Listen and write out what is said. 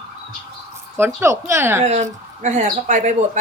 ฝนตกเนี่ยนะ เออก็แห่เข้าไปไปโบสถ์